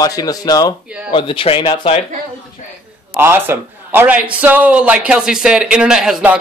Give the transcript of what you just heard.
Watching the snow? Yeah. Or the train outside? Apparently the train. Awesome. All right, so like Kelsey said, internet has not